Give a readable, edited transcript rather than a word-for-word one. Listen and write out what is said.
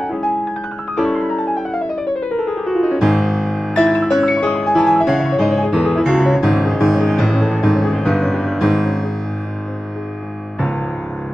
(no speech)